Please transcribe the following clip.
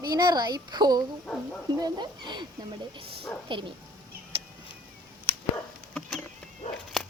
വീണറായി പോകും. നമ്മുടെ കരിമീൻ.